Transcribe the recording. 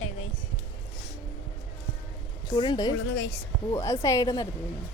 ചൂടുണ്ട്. ഗൈസ്. അത് സൈഡിൽ നിന്ന് എടുത്തു.